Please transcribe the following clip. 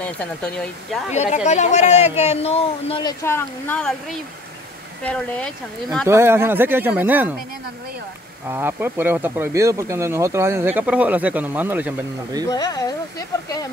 En San Antonio y ya. Y otra cosa fuera de que no le echaran nada al río, pero le echan. Y entonces hacen la seca y echan veneno. Veneno al río. Ah, pues por eso está prohibido, porque donde nosotros hacen seca, pero la seca nomás no le echan veneno al río. Pues eso sí, porque se